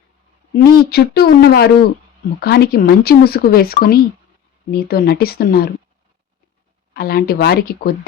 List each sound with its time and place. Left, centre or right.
0.5 s speech: left
6.9 s speech: left